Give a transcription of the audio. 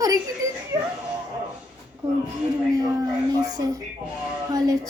Hareket ediyor. Korkuyorum ya. Neyse. Halledeceğim.